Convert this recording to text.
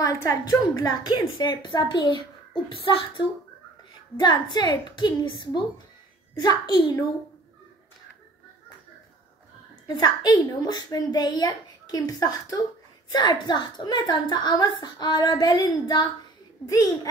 Tal-ġungla kien serp sabiħ u b'saħħtu. Dan serp kien jismu Żaqqinu. Żaqqinu mhux minn dejjem kien b'saħħtu, sar b'saħħtu meta ltaqa' mas-saħħara Belinda. Din.